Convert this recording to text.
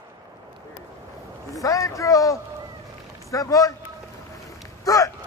Same drill. Stand by. Do it.